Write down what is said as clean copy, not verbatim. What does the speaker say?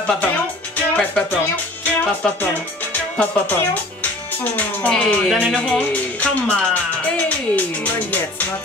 Ba-bum. Ba-ba-bum. Ba-ba-bum. Ba-ba-bum. Hey. Dane ne ho kama. Hey. Not yet, not.